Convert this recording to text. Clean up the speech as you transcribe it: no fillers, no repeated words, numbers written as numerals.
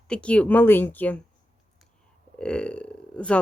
Такі маленькі.